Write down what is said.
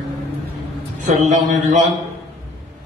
Settle down, everyone.